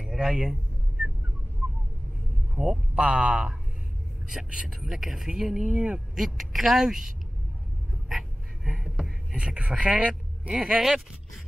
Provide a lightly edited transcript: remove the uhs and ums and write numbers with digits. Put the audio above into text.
Rijden. Hoppa. Zo, zet hem lekker even hier neer. Wit kruis. Dat is lekker van Gerrit. Hè, Gerrit?